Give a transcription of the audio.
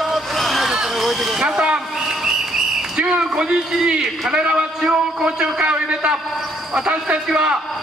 皆さん、15日に彼らは中央公聴会を入れた。私たちは。